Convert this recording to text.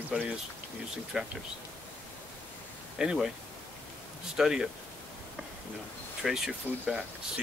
Everybody is using tractors. Anyway, study it. You know, trace your food back. See.